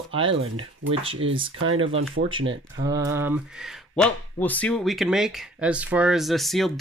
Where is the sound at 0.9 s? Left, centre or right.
Centre.